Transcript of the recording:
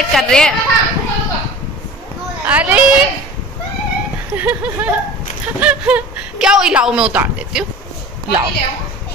कर रहे हैं। अरे क्या हुई, लाओ मैं उतार देती हूँ, लाओ।